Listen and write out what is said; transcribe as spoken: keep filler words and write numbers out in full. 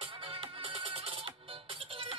(no speech)